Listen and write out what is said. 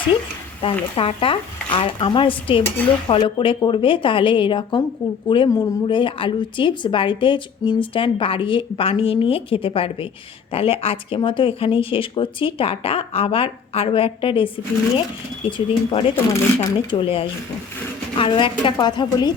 তাহলে টাটা। আর আমার স্টেপগুলো ফলো করে করবে, তাহলে এরকম কুরকুরে মুড়মুড়ে আলু চিপস বাড়িতে ইনস্ট্যান্ট বানিয়ে নিয়ে খেতে পারবে। তাহলে আজকে মতো এখানেই শেষ করছি, টাটা। আবার আরও একটা রেসিপি নিয়ে কিছুদিন পরে তোমাদের সামনে চলে আসব। আরও একটা কথা বলি।